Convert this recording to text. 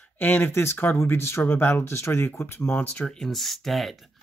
And if this card would be destroyed by battle, destroy the equipped monster instead.